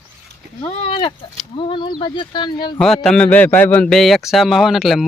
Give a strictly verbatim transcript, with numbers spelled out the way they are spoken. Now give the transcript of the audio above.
નો અરે મોહન ઓલ બાજુ કાન મેલ. હો, તમે બે ભાઈબંધ બે એક સામાં હો ને એટલે.